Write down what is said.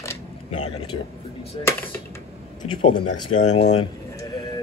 No, I got a 2. 3d6. Could you pull the next guy in line? Yeah.